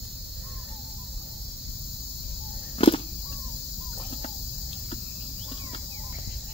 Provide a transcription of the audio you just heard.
(no speech)